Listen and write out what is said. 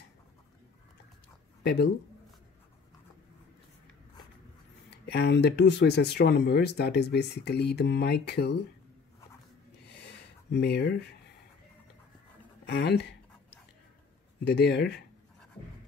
Pebble, and the two Swiss astronomers, that is basically the Michael Mayer and the Didier.